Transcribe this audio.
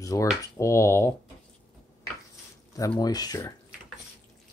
Absorbs all that moisture.